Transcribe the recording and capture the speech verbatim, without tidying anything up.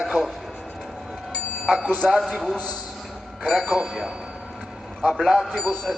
Cracoviam, accusativus Cracoviam, ablatibus et.